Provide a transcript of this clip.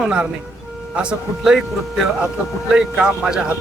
होणार नाही. असं कुठलंही कृत्य, असलं कुठलंही काम माझ्या हात.